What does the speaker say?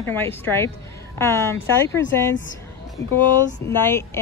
And white striped. Sally Presents Ghouls Night.